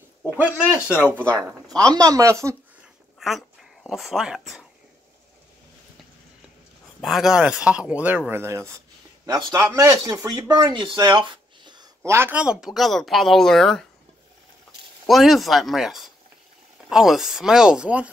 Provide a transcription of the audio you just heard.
Well, quit messing over there. I'm not messing. What's that? My God, it's hot, whatever it is. Now stop messing before you burn yourself. Well, I got a pothole there. What is that mess? Oh, it smells. What?